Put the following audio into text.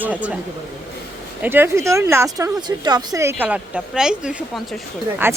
আচ্ছা, এটার ভিতর লাস্ট ওয়ান হচ্ছে টপসের এই কালারটা, প্রাইস 250 করে। আচ্ছা।